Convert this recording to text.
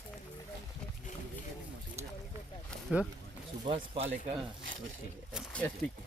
Subhash Palekar Krishi. SPK.